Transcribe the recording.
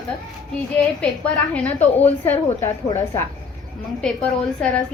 की जे पेपर आहे ना तो ओलसर होता थोडासा. मग पेपर ओलसर.